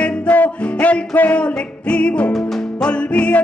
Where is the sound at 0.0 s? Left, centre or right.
Left.